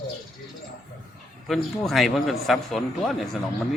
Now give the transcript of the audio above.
เพิ่นผู้ให้เพิ่นก็สับสนตัวเนี่ยสนองมัน